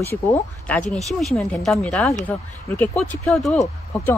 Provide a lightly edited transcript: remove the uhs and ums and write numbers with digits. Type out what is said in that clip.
보시고 나중에 심으시면 된답니다. 그래서 이렇게 꽃이 펴도 걱정.